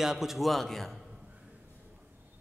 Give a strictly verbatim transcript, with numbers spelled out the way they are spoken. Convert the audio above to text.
कुछ हुआ क्या?